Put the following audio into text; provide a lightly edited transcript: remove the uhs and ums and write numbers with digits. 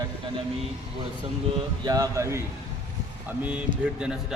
या ठिकाणी आम्ही वळसंग या गावी आम्ही भेट देण्यासाठी.